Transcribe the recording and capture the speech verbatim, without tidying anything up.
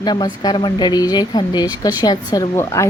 नमस्कार मंडळी, जय खानदेश. कसे आहात सर्व? आय.